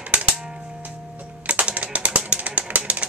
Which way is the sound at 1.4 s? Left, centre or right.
Right.